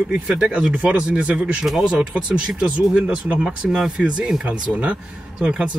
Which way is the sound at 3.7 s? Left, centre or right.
Centre.